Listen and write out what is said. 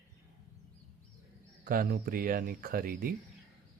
કાનુપ્રિયાની ખરીદી.